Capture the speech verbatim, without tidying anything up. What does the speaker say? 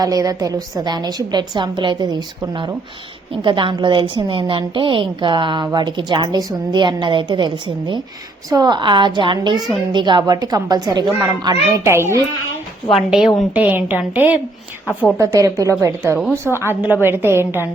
లేదా తెలుస్తుంది అనేసి బ్లడ్ శాంపిల్ అయితే తీసుకున్నారు. ఇంకా దాంట్లో తెలిసింది ఏంటంటే, ఇంకా వాడికి జాండీస్ ఉంది అన్నది అయితే తెలిసింది. సో ఆ జాండీస్ ఉంది కాబట్టి కంపల్సరీగా మనం అడ్మిట్ అయ్యి వన్ డే ఉంటే ఏంటంటే ఆ ఫోటోథెరపీలో పెడతారు. సో అందులో పెడితే ఏంటంటే.